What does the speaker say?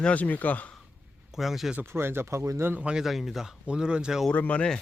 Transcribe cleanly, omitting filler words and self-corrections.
안녕하십니까. 고양시에서 프로 엔잡하고 있는 황 회장입니다. 오늘은 제가 오랜만에